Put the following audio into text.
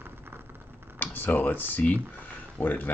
So let's see what